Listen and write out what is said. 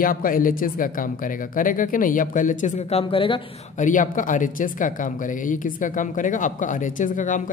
ये आपका LHS का काम करेगा, करेगा कि नहीं, ये आपका LHS का काम करेगा और ये आपका RHS का काम करेगा। ये किसका काम करेगा, आपका RHS का काम करेगा।